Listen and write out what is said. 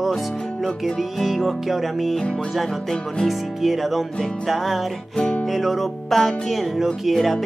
Lo que digo es que ahora mismo ya no tengo ni siquiera dónde estar. El oro pa' quien lo quiera.